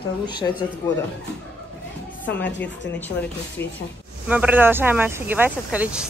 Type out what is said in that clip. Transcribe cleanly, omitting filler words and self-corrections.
Это лучший отец года. Самый ответственный человек на свете. Мы продолжаем офигевать от количества